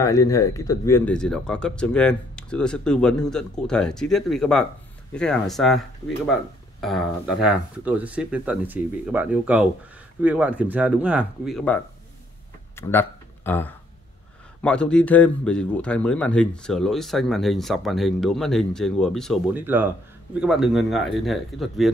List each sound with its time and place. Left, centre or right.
0.0 s speech: centre
12.7 s a sound: centre
14.6 s speech: centre